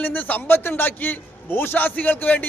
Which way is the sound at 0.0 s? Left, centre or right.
Left.